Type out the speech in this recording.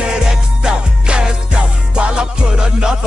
That X'd out, passed out, while I put another.